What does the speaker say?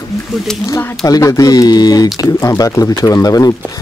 अलिकति बाक्लो पिठो भन्दा पनि।